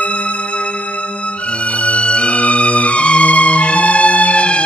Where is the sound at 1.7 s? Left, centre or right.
Left.